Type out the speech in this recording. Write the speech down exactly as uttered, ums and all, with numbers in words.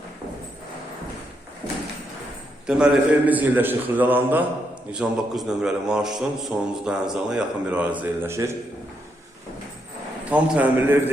Deməli, evimiz yerləşir Xırdalanda, yüz on doqquz nömrəli marşrutun sonuncu dayanacağına yaxın bir ərazidə yerləşir. Tam təmirli evdir.